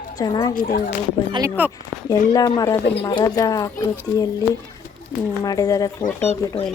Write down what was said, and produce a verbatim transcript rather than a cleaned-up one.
ಚೆನ್ನಾಗಿದೆ, ಹೋಗಿ ಬನ್ನಿ ನೋಡಿ. ಎಲ್ಲ ಮರದ ಮರದ ಆಕೃತಿಯಲ್ಲಿ ಮಾಡಿದ್ದಾರೆ ಫೋಟೋ ಗೀಟೋ.